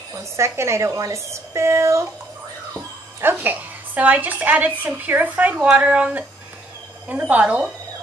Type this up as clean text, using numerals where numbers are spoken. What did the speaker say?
One second, I don't want to spill. Okay, so I just added some purified water in the bottle.